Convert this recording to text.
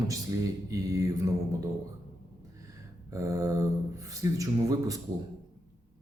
Числі і в новобудовах. В слідучому випуску.